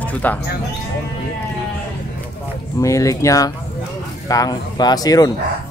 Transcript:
Juta. Miliknya Kang Basirun.